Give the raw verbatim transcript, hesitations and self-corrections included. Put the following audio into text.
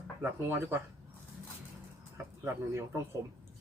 หลับงัวดีกว่า ครับหลับเหนียวๆต้องขม